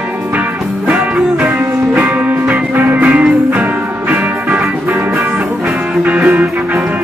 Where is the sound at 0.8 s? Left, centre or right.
Right.